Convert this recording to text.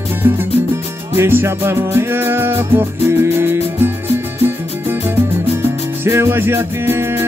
Deixa pra amanhã, porque se hoje é tempo.